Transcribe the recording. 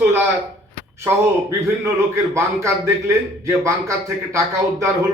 সহ বিভিন্ন লোকের বাংকার দেখলেন, যে বাংকার থেকে টাকা উদ্ধার হলো।